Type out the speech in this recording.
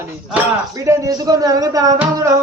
బిడ్డను తీసుకొని తన.